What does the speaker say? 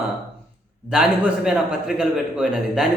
దానికోసమే నా పత్రికలు పెట్టుకోయినది.